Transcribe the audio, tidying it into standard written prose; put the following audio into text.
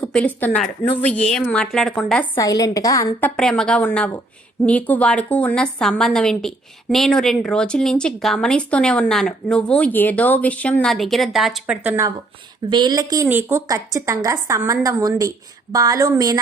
పిలుస్తున్నాడు. నువ్వు ఏం మాట్లాడకుండా సైలెంట్గా అంత ప్రేమగా ఉన్నావు. నీకు వాడుకు ఉన్న సంబంధం ఏంటి? నేను 2 రోజుల నుంచి గమనిస్తూనే ఉన్నాను. నువ్వు ఏదో విషయం నా దగ్గర దాచిపెడుతున్నావు. వీళ్ళకి నీకు ఖచ్చితంగా సంబంధం ఉంది. బాలు మీనా.